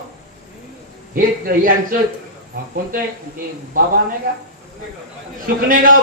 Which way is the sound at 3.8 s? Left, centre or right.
Right.